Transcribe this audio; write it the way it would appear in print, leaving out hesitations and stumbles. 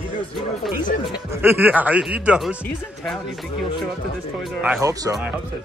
Yeah, he knows. He's in town. You think he'll show up to this Toys R Us? I hope so. I hope so.